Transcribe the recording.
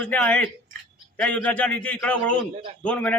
योजना आहेत, त्या योजनाचा निधी इकडं वळून 2 महिन्यात.